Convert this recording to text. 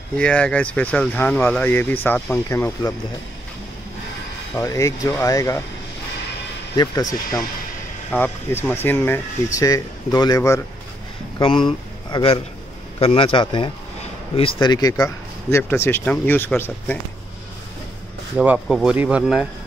ये आएगा स्पेशल धान वाला, ये भी 7 पंखे में उपलब्ध है। और एक जो आएगा लिफ्ट सिस्टम, आप इस मशीन में पीछे 2 लेबर कम अगर करना चाहते हैं तो इस तरीके का lift system use कर सकते हैं। जब आपको बोरी भरना है।